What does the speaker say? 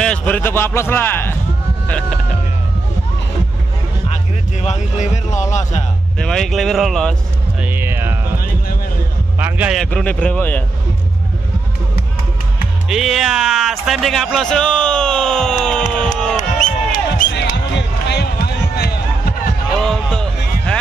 Wes beri tepuk aplaus lah. Akhirnya Dewangi Kliwir lolos ya. Dewangi Kliwir lolos. Iya. Bangga ya krune Brewok ya. Iya, standing applause. Oh. Untuk.